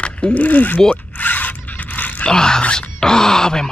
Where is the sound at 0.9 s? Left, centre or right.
Left.